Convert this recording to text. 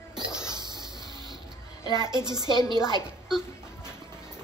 And it just hit me like, ooh.